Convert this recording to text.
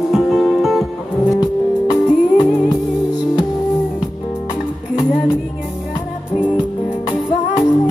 Diz-me que a minha carapinha te faz.